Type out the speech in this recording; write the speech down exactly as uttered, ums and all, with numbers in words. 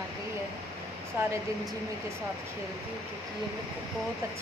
आ गई है। सारे दिन जिमी के साथ खेलती हूँ क्योंकि ये मेरे को बहुत अच्छी।